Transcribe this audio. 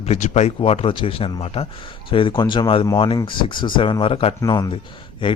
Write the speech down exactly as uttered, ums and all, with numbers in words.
Bridge పైకి water వచ్చేసినాయి అనమాట. సో ఇది కొంచెం అది morning six seven వరకు అట్నే ఉంది. ఎయిట్.